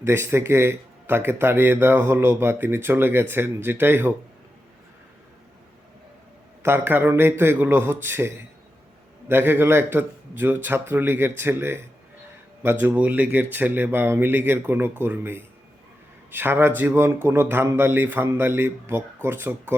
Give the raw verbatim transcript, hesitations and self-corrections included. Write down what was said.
দেশ থেকে তাকে তাড়িয়ে দেওয়া হলো বা তিনি চলে গেছেন, যেটাই হোক, তার কারণেই তো এগুলো হচ্ছে। দেখা গেল একটা ছাত্রলীগের ছেলে বা যুবলীগের ছেলে বা আওয়ামী লীগের কোনো কর্মী সারা জীবন কোনো ধান্দালি ফান্দালি বক্কর চক্কর।